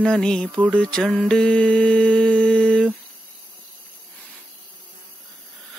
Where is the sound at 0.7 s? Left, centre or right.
Left.